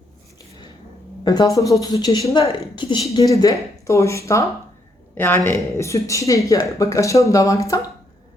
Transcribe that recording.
Evet, hastamız 33 yaşında, iki dişi geride doğuştan. Yani süt dişi değil ki, bak açalım damaktan.